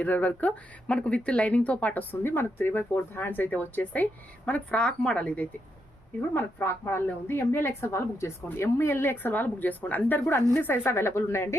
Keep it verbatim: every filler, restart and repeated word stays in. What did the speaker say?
Mirror work మనకు with lining తో పాటు వస్తుంది. మనకు three by four hands అయితే వచ్చేస్తాయి. మనకు ఫ్రాక్ మోడల్ ఇదైతే. ఇది కూడా మనకు ఫ్రాక్ మోడల్లో ఉంది. M L XL వాళ్ళు బుక్ చేసుకోండి. M L XL వాళ్ళు బుక్ చేసుకోండి. అందరు కూడా అన్ని సైజ్ అవైలబుల్ ఉన్నాయండి.